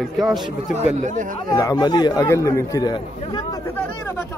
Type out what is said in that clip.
الكاش بتبقى العملية أقل من كده يعني.